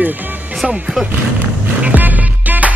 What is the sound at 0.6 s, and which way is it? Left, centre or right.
Speech, centre.